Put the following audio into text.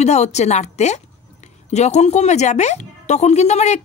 হচ্ছে নাড়তে, যখন কমে যাবে তখন কিন্তু আমার।